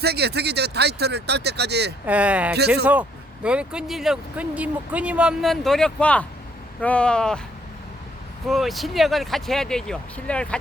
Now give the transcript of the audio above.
세계적 타이틀을 딸 때까지 계속. 예, 계속 노력, 끊임없는 노력과 그 실력을 갖춰야 되죠. 실력을.